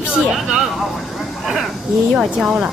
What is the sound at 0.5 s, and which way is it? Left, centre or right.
A woman's voice, centre.